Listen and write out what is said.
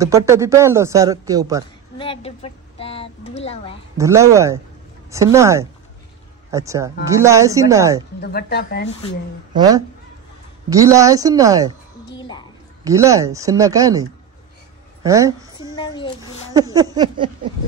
दुपट्टा भी पहन लो सर के ऊपर। मेरा दुपट्टा धुला हुआ है। धुला हुआ है, सिन्ना है। अच्छा, गीला है सिन्ना है? दुपट्टा पहनती है। हाँ, गीला है सिन्ना है? गीला है। गीला है, सिन्ना का नहीं है? सिन्ना भी है, गीला भी है।